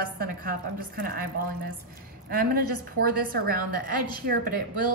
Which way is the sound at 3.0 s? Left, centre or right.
Right.